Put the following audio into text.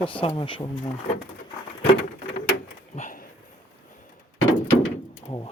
То саме, що в мене. О.